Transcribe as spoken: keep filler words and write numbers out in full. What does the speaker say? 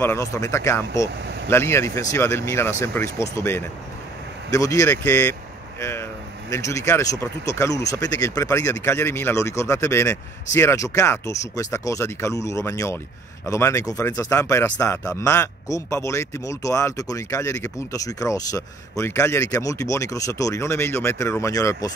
La nostra metà campo, la linea difensiva del Milan ha sempre risposto bene. Devo dire che eh, nel giudicare soprattutto Kalulu, sapete che il prepartita di Cagliari-Milan, lo ricordate bene, si era giocato su questa cosa di Kalulu-Romagnoli. La domanda in conferenza stampa era stata: ma con Pavoletti molto alto e con il Cagliari che punta sui cross, con il Cagliari che ha molti buoni crossatori, non è meglio mettere Romagnoli al posto